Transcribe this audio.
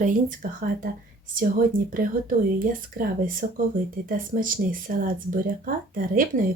Українська хата. Сьогодні приготую яскравий, соковитий та смачний салат з буряка та рибної.